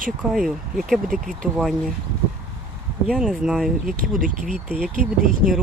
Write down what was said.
Чекаю, яке буде квітування. Я не знаю, які будуть квіти, який буде їхній.